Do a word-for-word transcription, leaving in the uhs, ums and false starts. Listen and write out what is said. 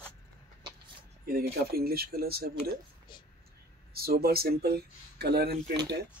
ये देखिए काफ़ी इंग्लिश कलर्स है पूरे, sober simple colour and print है।